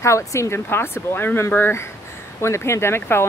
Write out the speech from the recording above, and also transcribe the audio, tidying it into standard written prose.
How it seemed impossible. I remember when the pandemic fell